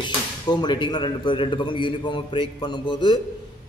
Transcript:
ஹோமோலிட்டிக்னா ரெண்டு பக்கம் யூனிஃபார்மாக பிரேக் பண்ணும்போது.